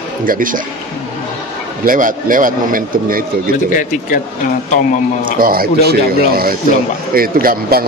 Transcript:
Nggak bisa. Lewat momentumnya itu gitu. Berarti kayak tiket Tom sama Oh, itu sih, udah belum, Pak. Itu gampang.